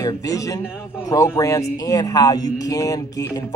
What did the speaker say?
Their vision, programs, and how you can get involved.